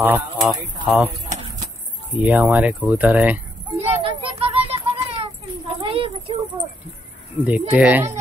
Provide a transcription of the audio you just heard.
आओ आओ आओ, ये हमारे कबूतर है, देखते हैं।